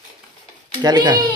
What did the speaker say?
क्या लिखा है?